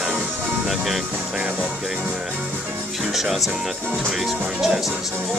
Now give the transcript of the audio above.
I'm not going to complain about getting a few shots and not too many scoring chances.